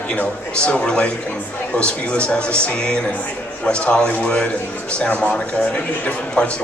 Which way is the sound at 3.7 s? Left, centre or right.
Left.